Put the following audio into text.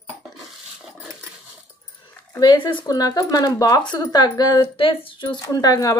వేసేసుకున్నాక మనం బాక్స్కు తగ్గట్టే చూసుకుంటాం కాబట్టి.